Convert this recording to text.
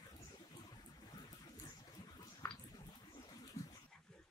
(no speech)